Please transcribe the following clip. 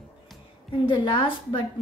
And the last but